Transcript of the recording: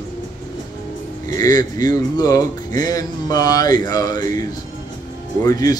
If you look in my eyes, would you